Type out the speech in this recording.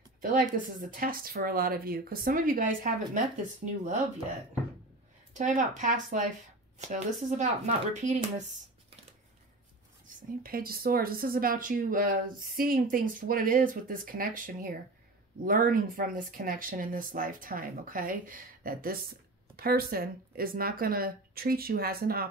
I feel like this is a test for a lot of you because some of you guys haven't met this new love yet. Tell me about past life. So this is about not repeating this. See, Page of Swords. This is about you seeing things for what it is with this connection here. Learning from this connection in this lifetime, okay? That this person is not going to treat you as an